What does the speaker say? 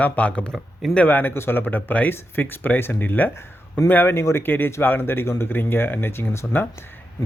தான் பார்க்க போகிறோம். இந்த வேனுக்கு சொல்லப்பட்ட price fix price and இல்லை. உண்மையாகவே நீங்கள் ஒரு கேடிஹெச் வாகனம் தேடி கொண்டிருக்கிறீங்க நினச்சிங்கன்னு சொன்னால்.